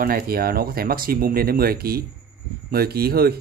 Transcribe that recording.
Con này thì nó có thể maximum lên đến 10 kg, 10 kg hơi.